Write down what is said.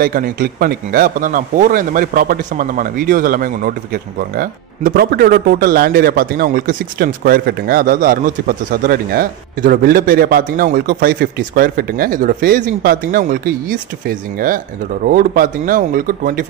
ஐக்கானையும் கிளிக் பண்ணிக்கோங்க. அப்போ தான் நான் போடுற இந்த மாதிரி ப்ராப்பர்ட்டி சம்மந்தமான வீடியோஸ் எல்லாமே உங்கள் நோட்டிஃபிகேஷன் போகிறங்க. இந்த ப்ராப்பர்ட்டியோட total land area பார்த்தீங்கன்னா உங்களுக்கு 610 ஸ்கொயர் ஃபீட்டுங்க, அதாவது 610 சதுரடிங்க. இதோட build up area பார்த்தீங்கன்னா உங்களுக்கு 550 ஸ்கொயர் ஃபீட்டுங்க. இதோட ஃபேஸிங் பார்த்தீங்கன்னா உங்களுக்கு ஈஸ்ட் ஃபேஸிங்க. இதோட ரோடு பார்த்தீங்கன்னா உங்களுக்கு 24.